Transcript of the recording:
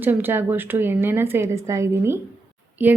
ಚಮಚ ಆಗುವಷ್ಟು ಎಣ್ಣೆನ ಸೇರಿಸ್ತಾ ಇದ್ದೀನಿ.